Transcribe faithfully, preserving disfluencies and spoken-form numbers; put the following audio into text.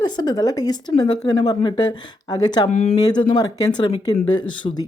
രസമുണ്ട്, നല്ല ടേസ്റ്റ് ഉണ്ട് എന്നൊക്കെ ഇങ്ങനെ പറഞ്ഞിട്ട് ആകെ ചമ്മിയതൊന്ന് മറയ്ക്കാൻ ശ്രമിക്കുന്നുണ്ട് ശ്രുതി.